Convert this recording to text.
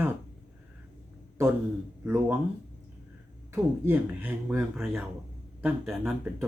า ตนหลวง ทุ่งเอี้ยงแห่งเมืองพะเยา ตั้งแต่นั้นเป็นต้น